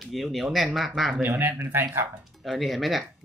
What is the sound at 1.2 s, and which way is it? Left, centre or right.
Speech, right.